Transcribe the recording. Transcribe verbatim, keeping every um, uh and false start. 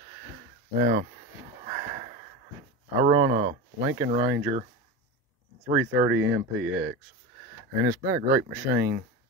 Now, I run a Lincoln Ranger three thirty M P X, and it's been a great machine.